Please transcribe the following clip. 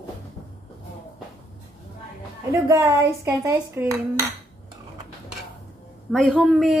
Hello guys, kain tayo ice cream. May homemade.